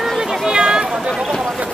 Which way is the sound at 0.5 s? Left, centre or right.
Centre.